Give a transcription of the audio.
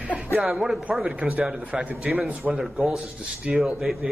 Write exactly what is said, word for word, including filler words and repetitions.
Yeah, and one of, part of it comes down to the fact that demons, one of their goals is to steal. They, they